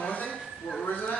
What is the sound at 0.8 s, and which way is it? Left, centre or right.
Speech, left.